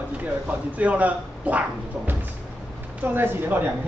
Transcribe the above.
近，越来越靠近，最后呢，咣就撞在一起了。撞在一起以后，两个。